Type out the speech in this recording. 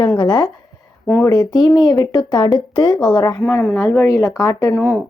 உங்களுடைய தீமையை விட்டு தடுத்து வல்ல ரஹ்மான் நம்ம நல்வழியில் காட்டணும்.